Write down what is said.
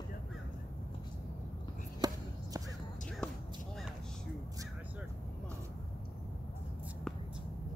Ah, shoot. Nice serve. Come on.